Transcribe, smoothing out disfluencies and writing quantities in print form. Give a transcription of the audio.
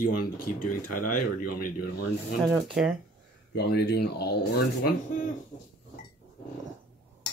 Do you want to keep doing tie-dye, or do you want me to do an orange one? I don't care. Do you want me to do an all orange one?